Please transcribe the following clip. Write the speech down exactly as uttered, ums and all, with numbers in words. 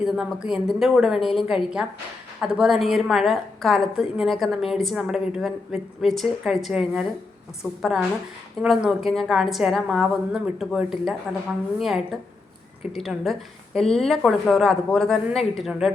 ഇത് നമുക്ക് എന്തിന്റെ കൂടെ വേണേലും കഴിക്കാം. അതുപോലെ തന്നെ ഈ ഒരു മഴ കാലത്ത് ഇങ്ങനെയൊക്കെ മേടിച്ച് നമ്മുടെ വീട്ടിൽ വെച്ച് കഴിച്ചു കഴിഞ്ഞാൽ സൂപ്പറാണ്. നിങ്ങളൊന്ന് നോക്കിയാൽ ഞാൻ കാണിച്ചു തരാം. മാവൊന്നും വിട്ടുപോയിട്ടില്ല, നല്ല ഭംഗിയായിട്ട് കിട്ടിയിട്ടുണ്ട്. എല്ലാ കോളിഫ്ലവറും അതുപോലെ തന്നെ കിട്ടിയിട്ടുണ്ട്.